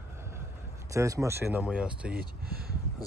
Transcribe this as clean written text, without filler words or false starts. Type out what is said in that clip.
Це ось машина моя стоїть.